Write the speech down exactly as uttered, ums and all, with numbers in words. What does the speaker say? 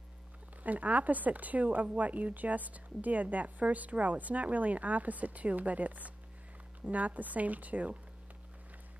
An opposite two of what you just did, that first row. It's not really an opposite two, but it's not the same two.